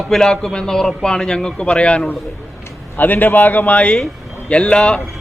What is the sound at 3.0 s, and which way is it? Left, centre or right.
A man's voice, left.